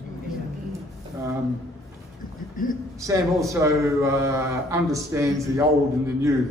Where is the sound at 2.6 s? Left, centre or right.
Left.